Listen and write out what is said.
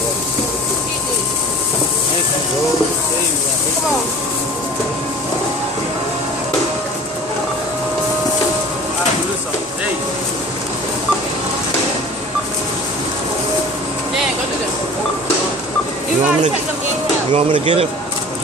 Thank you, bro. Come on. I do this all day. Yeah, go do this. You want me to get it?